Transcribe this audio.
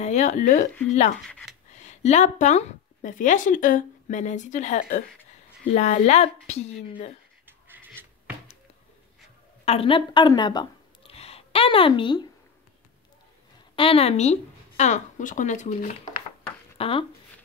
هنايا le la. Lapin ما فيهاش ال e، ما نزيدو لها e. La lapine. أرنب، أرنبة. Un ami، un ami، un واش قلنا تولي؟ Un.